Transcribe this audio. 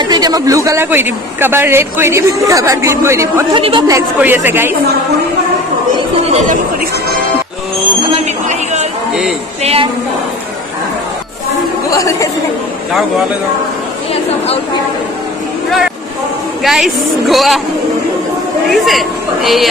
এতিয়া মই blue colour কৰি দিম, কাৰোবাৰ ৰেড কৰি দিম, কাৰোবাৰ গ্ৰীণ কৰি দিম। অথনি পৰা ফ্লেক্স কৰি আছে গাইজ। আমাৰ বিপু আহি গ'ল। প্লেয়াৰ। যাওঁ, গোৱালৈ যাওঁ। গাইজ, গোৱা দেখিছে? এইয়া।